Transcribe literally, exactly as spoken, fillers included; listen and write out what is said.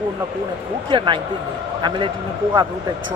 နှစ်ဂိုးနဲ့ဂိုးပြတ်နိုင်တဲ့နေဒါမှလည်းဒီနှစ်ဂိုးကသူတို့အတွက်ချော။